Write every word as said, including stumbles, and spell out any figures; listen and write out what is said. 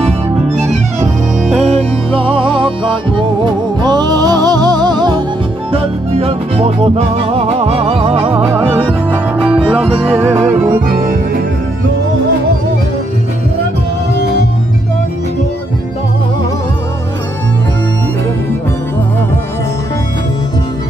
En la canoa del tiempo total, labriego eterno, remonta en tu andar.